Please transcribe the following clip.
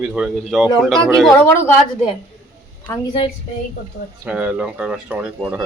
ধরে গেছে, জবা ফুলটা ধরে লঙ্কা কি বড় বড় গাছ দেখ, ফাঙ্গিসাইড স্প্রে করতে পারছি। হ্যাঁ, লঙ্কা গাছটা অনেক বড় হয়ে।